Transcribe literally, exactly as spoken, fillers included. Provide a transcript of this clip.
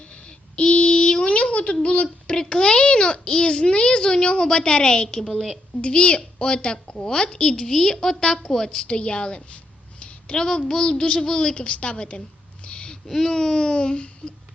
І у нього тут було приклеєно, і знизу у нього батарейки були. Дві отак от і дві отак от стояли. Треба було дуже велике вставити. Ну,